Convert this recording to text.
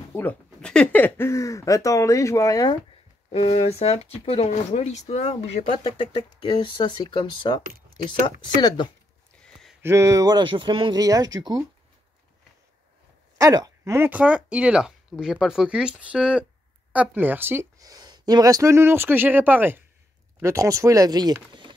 Oula. Attendez, je vois rien. C'est un petit peu dangereux l'histoire. Bougez pas. Tac, tac, tac. Ça, c'est comme ça. Et ça, c'est là-dedans. Voilà, je ferai mon grillage du coup. Alors, mon train, il est là. Bougez pas le focus. Hop, merci. Il me reste le nounours que j'ai réparé. Le transfo, il a grillé.